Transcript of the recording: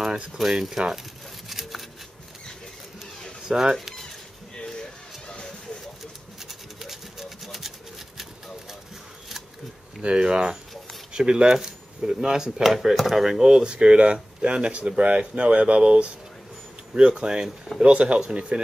Nice clean cut. So there you are. Should be left with it nice and perfect, covering all the scooter, down next to the brake, no air bubbles, real clean. It also helps when you finish.